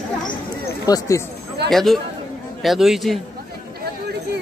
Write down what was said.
35. या दोहीची?